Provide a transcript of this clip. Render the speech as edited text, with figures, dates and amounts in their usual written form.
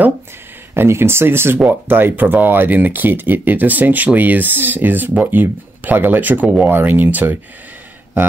And you can see this is what they provide in the kit. It essentially is what you plug electrical wiring into.